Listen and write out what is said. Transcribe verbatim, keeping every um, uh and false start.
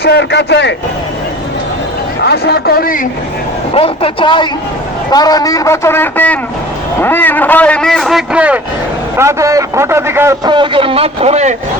কাছে আশা করি, বলতে চাই, তারা নির্বাচনের দিন নির্ভয়ে নির্বিঘ্নে তাদের ভোটাধিকার প্রয়োগের মাধ্যমে।